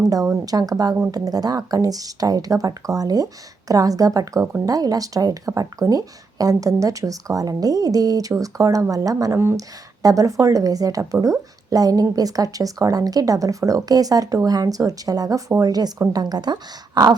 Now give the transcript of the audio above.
Down చంక భాగం ఉంటుంది కదా, అక్కడి నుంచి స్ట్రైట్గా పట్టుకోవాలి. క్రాస్గా పట్టుకోకుండా ఇలా స్ట్రైట్గా పట్టుకుని ఎంత ఉందో చూసుకోవాలండి. ఇది చూసుకోవడం వల్ల మనం డబల్ ఫోల్డ్ వేసేటప్పుడు lining piece cut చేసుకోవడానికి డబల్ ఫోల్డ్ ఒకేసారి 2 హ్యాండ్స్ వచ్చేలాగా ఫోల్డ్ చేసుకుంటాం కదా, ఆ.